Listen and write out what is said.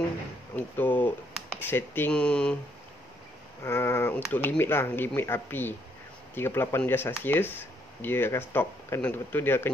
Untuk setting, untuk limit lah, limit api 38 darjah Celsius dia akan stop kan, betul dia akan.